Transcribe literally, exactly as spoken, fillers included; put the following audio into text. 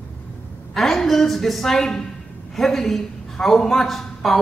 Angles decide heavily how much power.